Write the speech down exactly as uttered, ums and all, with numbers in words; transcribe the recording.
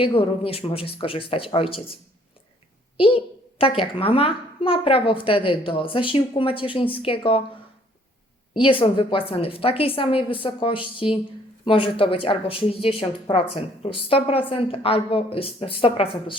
Również może skorzystać ojciec. I tak jak mama, ma prawo wtedy do zasiłku macierzyńskiego. Jest on wypłacany w takiej samej wysokości. Może to być albo sześćdziesiąt procent plus sto procent, albo sto procent plus.